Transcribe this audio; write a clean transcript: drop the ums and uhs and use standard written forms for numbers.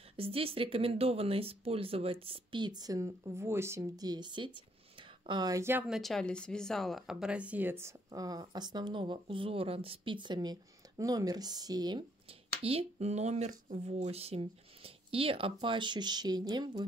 Здесь рекомендовано использовать спицы 8-10. Я вначале связала образец основного узора спицами номер 7 и номер 8. И по ощущениям вы